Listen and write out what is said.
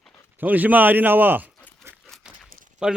정심아, 이리 나와. 빨리.